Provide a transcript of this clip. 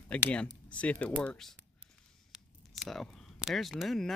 again, see if it works. So there's Luna.